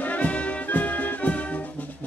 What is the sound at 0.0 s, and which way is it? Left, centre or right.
Music, left.